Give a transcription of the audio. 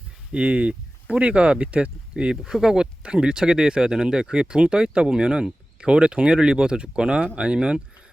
이 뿌리가 밑에 이 흙하고 딱 밀착이 되어 있어야 되는데 그게 붕 떠 있다 보면은 겨울에 동해를 입어서 죽거나 아니면